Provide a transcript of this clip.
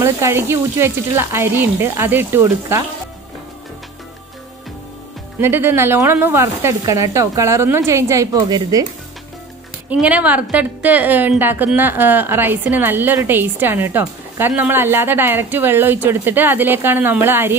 നമ്മൾ കഴുകി ഊറ്റി വെച്ചിട്ടുള്ള അരിയുണ്ട്, അത് ഇട്ട് കൊടുക്കുക. എന്നിട്ട് ഇത് നല്ലോണം ഒന്ന് വറുത്തെടുക്കണം കേട്ടോ, കളറൊന്നും ചേഞ്ച് ആയി പോകരുത്. ഇങ്ങനെ വറുത്തെടുത്ത് ഉണ്ടാക്കുന്ന റൈസിന് നല്ലൊരു ടേസ്റ്റാണ് കേട്ടോ. കാരണം നമ്മളല്ലാതെ ഡയറക്റ്റ് വെള്ളം ഒഴിച്ചു കൊടുത്തിട്ട് അതിലേക്കാണ് നമ്മൾ അരി